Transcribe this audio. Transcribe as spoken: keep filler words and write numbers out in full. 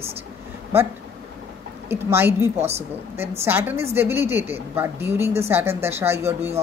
But it might be possible. Then Saturn is debilitated, but during the Saturn dasha you are doing